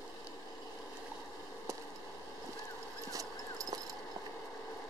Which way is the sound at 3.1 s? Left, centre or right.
Right.